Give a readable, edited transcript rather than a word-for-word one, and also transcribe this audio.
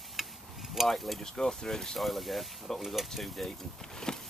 Lightly just go through the soil again. I don't want to go too deep and